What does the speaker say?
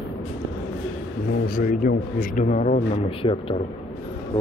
Мы уже идем к международному сектору.